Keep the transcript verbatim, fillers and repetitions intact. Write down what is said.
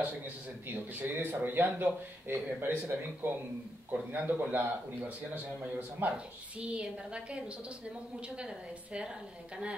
En ese sentido, que se viene desarrollando, eh, me parece también con, coordinando con la Universidad Nacional Mayor de San Marcos. Sí, en verdad que nosotros tenemos mucho que agradecer a la decana.